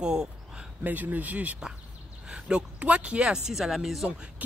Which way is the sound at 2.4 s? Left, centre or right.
Centre.